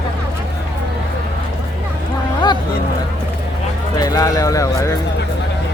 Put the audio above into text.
เวลาแล้วแล้วก็ยัง